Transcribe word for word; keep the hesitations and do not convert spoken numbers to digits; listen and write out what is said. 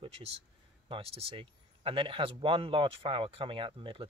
which is nice to see. And then it has one large flower coming out the middle of